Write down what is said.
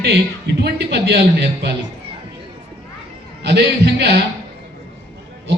అంటే ఇటువంటి పద్యాలు నేర్పాలి. అదేవిధంగా.